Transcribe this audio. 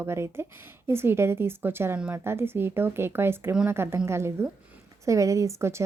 గారు అయితే ఈ స్వీట్ అయితే తీసుకొచ్చారనమాట. అది స్వీటో కేకో ఐస్ క్రీమో నాకు అర్థం కాలేదు. సో ఇవైతే తీసుకొచ్చారు.